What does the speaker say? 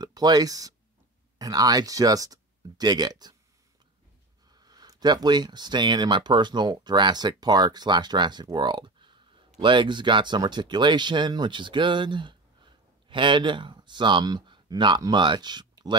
Place, and I just dig it. Definitely staying in my personal Jurassic Park slash Jurassic World. Legs got some articulation, which is good. Head, some, not much.